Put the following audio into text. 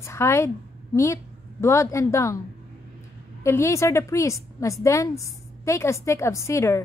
Its hide, meat, blood, and dung. Eleazar the priest must then take a stick of cedar.